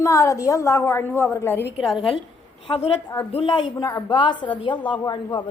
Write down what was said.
ரலியல்லாஹு அன்ஹு அவர்கள் அறிவிக்கிறார்கள், ஹதுரத் அப்துல்லா இப்னு அப்பாஸ் ரலியல்லாஹு அன்ஹு.